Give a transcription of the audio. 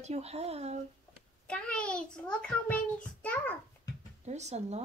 You have. Guys, look how many stuff. There's a lot.